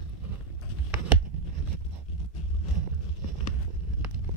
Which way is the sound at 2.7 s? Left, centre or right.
Right.